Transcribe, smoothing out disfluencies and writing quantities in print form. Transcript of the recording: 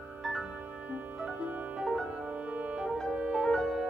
(no speech)